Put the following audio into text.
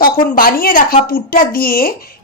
তখন বানিয়ে রাখা পুরটা দিয়ে।